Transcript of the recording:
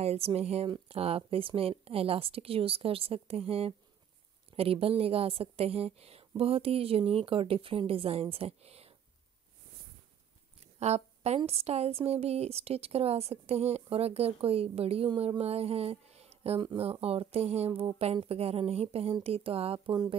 Styles में है। आप इसमें इलास्टिक यूज़ कर सकते हैं, रिबन लगा सकते हैं। बहुत ही यूनिक और डिफरेंट डिज़ाइंस हैं। आप पैंट स्टाइल्स में भी स्टिच करवा सकते हैं और अगर कोई बड़ी उम्र में है, औरतें हैं, वो पैंट वगैरह नहीं पहनती तो आप उन पे।